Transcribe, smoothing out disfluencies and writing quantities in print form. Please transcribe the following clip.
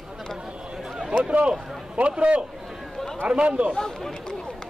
Potro, Potro, Armando.